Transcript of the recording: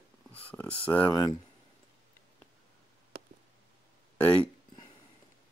So 7, 8.